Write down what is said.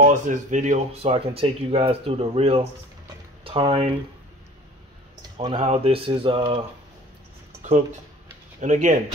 Pause this video so I can take you guys through the real time on how this is cooked. And again,